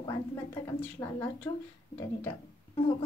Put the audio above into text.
ጓንት መጠቀም ትችላላችሁ። እንደኔ ደግሞ።